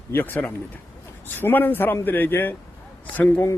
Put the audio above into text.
역설합니다. 수많은 사람들에게 성공.